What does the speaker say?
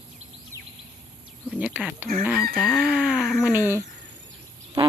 บรรยากาศตรงหน้าจ้ามื้อนี้ พา